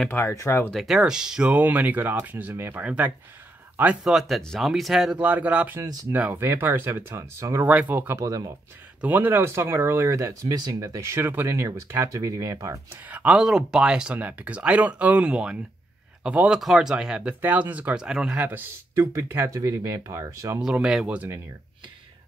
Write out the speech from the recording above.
Vampire Tribal deck. There are so many good options in Vampire. In fact, I thought that zombies had a lot of good options. No, vampires have a ton. So I'm going to rifle a couple of them off. The one that I was talking about earlier that's missing that they should have put in here was Captivating Vampire. I'm a little biased on that because I don't own one. Of all the cards I have, the thousands of cards, I don't have a stupid Captivating Vampire. So I'm a little mad it wasn't in here.